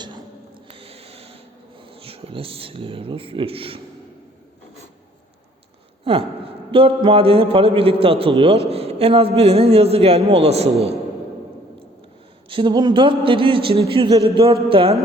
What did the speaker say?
Şöyle siliyoruz. 3. 4 madeni para birlikte atılıyor. En az birinin yazı gelme olasılığı. Şimdi bunu 4 dediği için 2 üzeri 4'ten.